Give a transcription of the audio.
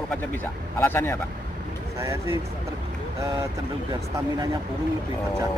Kaca bisa. Alasannya apa? Saya sih cenderung biar stamina-nya burung lebih terjaga.